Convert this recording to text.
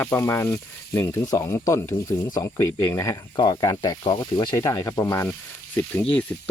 ประมาณ 1-2 ต้นถึง 2 กลีบเองนะฮะก็การแตกกอก็ถือว่าใช้ได้ครับประมาณ 10-20